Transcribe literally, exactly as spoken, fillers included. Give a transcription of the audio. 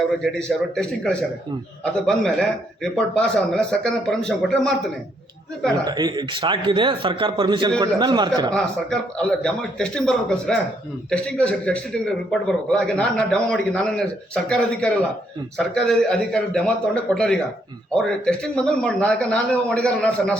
ಅವರು J D C ಅವರು testing ಕಳಿಸ್ಯಾರ. ಅದು ಬಂದ್ಮೇಲೆ ರಿಪೋರ್ಟ್ ಪಾಸ್ ಆದ್ಮೇಲೆ ಸರ್ಕಾರ ಪರ್ಮಿಷನ್ ಕೊಟ್ಟರೆ ಮಾಡ್ತೀನಿ. ಇದು ಬೇಡ. ಸ್ಟಾಕ್ ಇದೆ, ಸರ್ಕಾರ ಪರ್ಮಿಷನ್ ಕೊಟ್ಟ ಮೇಲೆ ಮಾರ್ತೀರಾ? ಹಾ, ಸರ್ಕಾರ ಅಲ್ಲ, ಡೆಮೋ ಟೆಸ್ಟಿಂಗ್ ಬರ್ಬೇಕಲ್ಲ ಸರ್. ಟೆಸ್ಟಿಂಗ್ ಕಳಿಸಿ, ಟೆಸ್ಟಿಂಗ್ ರಿಪೋರ್ಟ್ ಬರ್ಬೇಕಲ್ಲ. ಹಾಗೆ ನಾನು ನಾನು ಡೆಮೋ ಮಾಡಿ, ನಾನು ಸರ್ಕಾರ ಅಧಿಕಾರಿ ಅಲ್ಲ. ಸರ್ಕಾರಿ ಅಧಿಕಾರಿ ಡೆಮೋ ತಗೊಂಡೆ ಕೊಟ್ಟಾರ. ಈಗ ಅವ್ರು ಟೆಸ್ಟಿಂಗ್ ಬಂದ್ಮೇಲೆ ಮಾಡಿ. ನಾಲ್ಕು ನಾನು ಹೊಣೆಗಾರ ಸರ್. ನಾ.